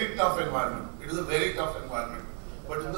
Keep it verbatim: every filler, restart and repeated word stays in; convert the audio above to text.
Tough environment. It is a very tough environment. But in the